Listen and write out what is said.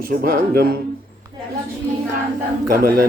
శుభాంగం కమల.